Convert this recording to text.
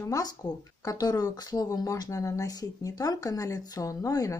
Маску, которую, к слову, можно наносить не только на лицо, но и на